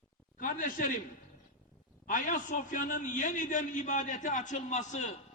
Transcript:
Kardeşlerim, Ayasofya'nın yeniden ibadete açılması.